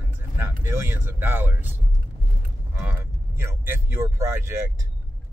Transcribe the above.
If not millions of dollars, you know, if your project